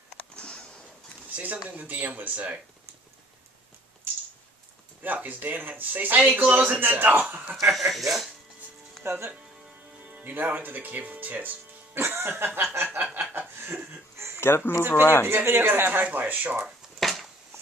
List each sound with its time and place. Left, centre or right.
1.3 s speech: right
5.0 s speech: right
7.5 s speech: centre
9.0 s speech: right
10.2 s speech: right
11.9 s music: right
12.7 s a sound: right
14.4 s speech: left
15.3 s speech: right
17.0 s a sound: centre